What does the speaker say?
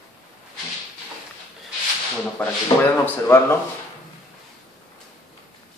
Bueno, para que puedan observarlo.